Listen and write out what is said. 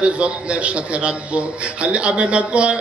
যত্নের সাথে রাখবো। খালি আমেনা কয়।